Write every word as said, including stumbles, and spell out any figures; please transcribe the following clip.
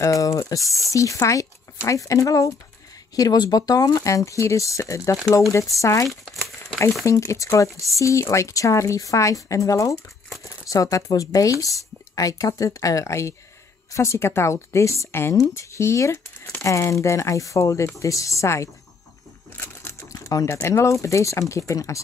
uh, a C five, five envelope. Here was bottom and here is that loaded side. I think it's called C like Charlie five envelope. So that was base. I cut it, uh, I fussy cut out this end here, and then I folded this side on that envelope. This I'm keeping as